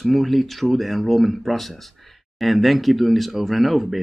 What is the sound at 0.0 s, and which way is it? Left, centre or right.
Speech, centre.